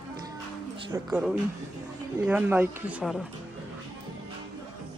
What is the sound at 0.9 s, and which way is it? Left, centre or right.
Speech, centre.